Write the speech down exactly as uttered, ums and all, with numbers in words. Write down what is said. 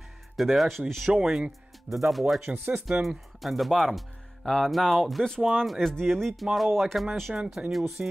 That they're actually showing the double action system and the bottom. Uh, now this one is the Elite model, like I mentioned, and you will see.